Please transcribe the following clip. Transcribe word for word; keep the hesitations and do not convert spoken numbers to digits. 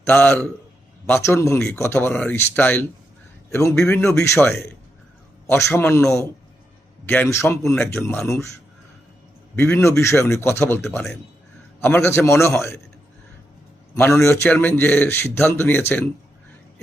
তার বাচনভঙ্গি, কথা বলার স্টাইল এবং বিভিন্ন বিষয়ে অসামান্য জ্ঞান সম্পন্ন একজন মানুষ। বিভিন্ন বিষয়ে উনি কথা বলতে পারেন। আমার কাছে মনে হয় মাননীয় চেয়ারম্যান যে সিদ্ধান্ত নিয়েছেন।